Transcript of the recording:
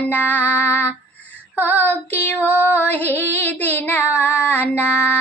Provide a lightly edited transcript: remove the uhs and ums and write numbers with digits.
हो कि वही दिनवाना।